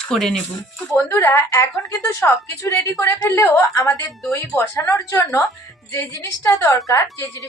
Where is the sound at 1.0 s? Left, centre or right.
Left.